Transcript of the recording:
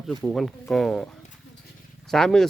สู่ผู้คน ก็ซ้ายมือ